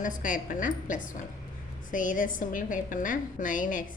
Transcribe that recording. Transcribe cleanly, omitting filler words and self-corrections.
Square பண்ணால் +1. So இதை simplify பண்ணால் 9x.